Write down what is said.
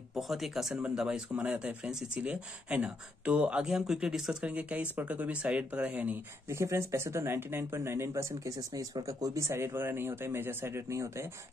बहुत ही आसान दवा इसको माना जाता है फ्रेंड्स, इसीलिए, है ना। तो आगे हम क्विकली डिस्कस करेंगे क्या इस पर का कोई भी साइड इफेक्ट वगैरह है नहीं। देखिए फ्रेंड्स, वैसे तो 99.99% केसेस में इस पर का कोई भी साइड इफेक्ट वगैरह नहीं होता है, major side effect नहीं होता है।